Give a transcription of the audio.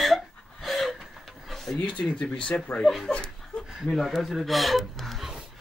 You two need to be separated. Mila, go to the garden.